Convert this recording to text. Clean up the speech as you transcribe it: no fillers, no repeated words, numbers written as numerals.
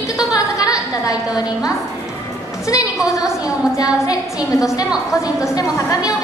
クトパーズからいただいております。常に向上心を持ち合わせ、チームとしても個人としても高みを。